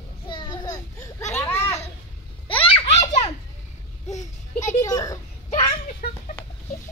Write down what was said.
Jump. Jump.